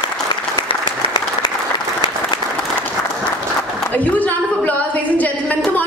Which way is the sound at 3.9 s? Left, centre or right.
Centre.